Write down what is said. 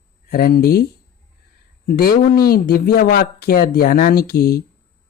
రండి, దేవుని దివ్యవాక్య ధ్యానానికి.